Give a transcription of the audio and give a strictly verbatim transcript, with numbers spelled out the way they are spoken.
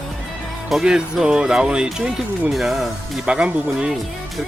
거기에서 나오는 이 조인트 부분이나 이 마감 부분이.